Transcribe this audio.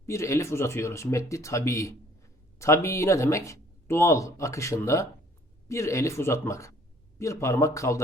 Bir elif uzatıyoruz. Meddi tabii. Tabii ne demek? Doğal akışında bir elif uzatmak. Bir parmak kaldır.